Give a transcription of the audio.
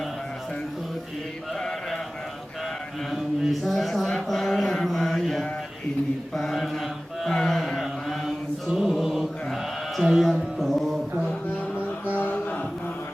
Santuṭṭhi paramaṃ dhanaṃ vissāsaparamā ñāti nibbānaṃ paramaṃ sukhaṃ. Jayanto bodhiyā maṅgalamuttamaṃ.